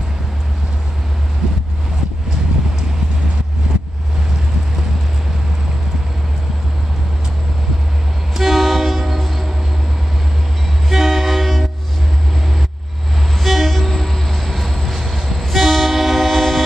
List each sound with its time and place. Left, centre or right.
3.7 s vehicle: right
8.4 s train: centre
10.9 s train: centre
13.4 s train: centre